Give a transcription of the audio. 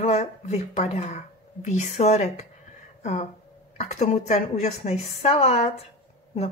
Takhle vypadá výsledek. A k tomu ten úžasný salát. No.